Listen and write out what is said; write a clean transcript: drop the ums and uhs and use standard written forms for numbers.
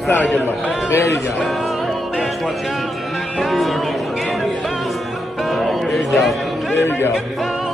Not a good look. There you go. There you go. There you go.